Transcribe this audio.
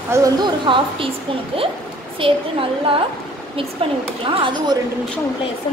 அது வந்து ஒரு ஹாஃப் டீஸ்பூனுக்கு சேர்த்து நல்லா மிக்ஸ் பண்ணி விட்டுக்கலாம். அது ஒரு 2 நிமிஷம் உள்ளே எசன்ஸ்.